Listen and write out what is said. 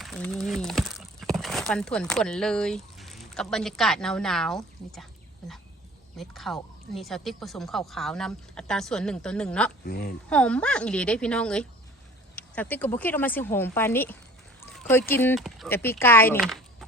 นี่ ควันถ่วนๆเลย กับบรรยากาศหนาวๆ นี่จ้ะ นะ เม็ดข้าวนี่สาวติ๊กผสมข้าวขาวนำ อัตราส่วน 1 ต่อ 1 เนาะ แม่น หอมมากอีหลีเด้พี่น้องเอ้ย สาวติ๊กก็บ่คิดว่ามันสิหอมปานนี้ เคยกินแต่ปีกายนี่